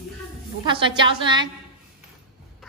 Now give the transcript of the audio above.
不怕摔跤是吗？